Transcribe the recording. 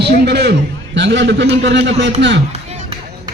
कडून चांगला डिफेंडिंग करण्याचा प्रयत्न.